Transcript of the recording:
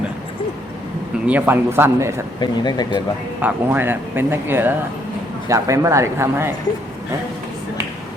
เนี่ยฟันกูสั้นด้วยสัตว์ เป็นอย่างนี้ตั้งแต่เกิดปะ ปากกูห้อยแล้วเป็นตั้งเกิดแล้ว อยากเป็นเมื่อไหร่เดี๋ยวกูทำให้